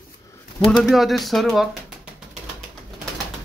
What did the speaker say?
Burada bir adet sarı var.